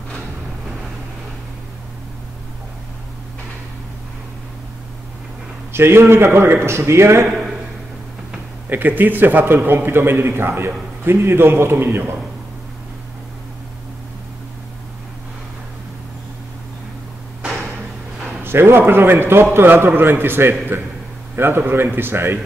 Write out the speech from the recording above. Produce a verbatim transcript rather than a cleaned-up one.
Cioè io l'unica cosa che posso dire è che Tizio ha fatto il compito meglio di Caio, quindi gli do un voto migliore. Se uno ha preso ventotto e l'altro ha preso ventisette e l'altro ha preso ventisei,